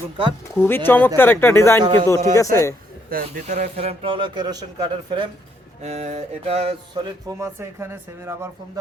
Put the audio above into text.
কাঠ। খুবই চমৎকার একটা ডিজাইন কিন্তু, ঠিক আছে? ভিতরে ফ্রেমটা হলো কেরোসিন কাঠের ফ্রেম। এটা সলিড ফোম আছে এখানে, semi rubber foam.